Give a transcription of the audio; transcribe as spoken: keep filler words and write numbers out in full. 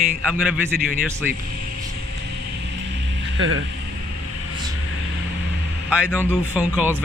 I'm gonna visit you in your sleep. I don't do phone calls.